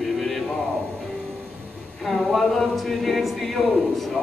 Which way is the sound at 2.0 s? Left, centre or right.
Centre.